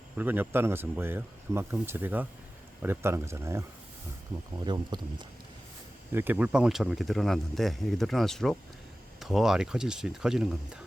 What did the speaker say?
물건이 없다는 것은 뭐예요? 그만큼 재배가 어렵다는 거잖아요. 그만큼 어려운 포도입니다. 이렇게 물방울처럼 이렇게 늘어났는데, 이렇게 늘어날수록 더 알이 커지는 겁니다.